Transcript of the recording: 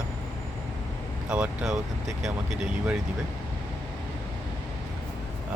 খাবারটা ওখান থেকে আমাকে ডেলিভারি দিবে।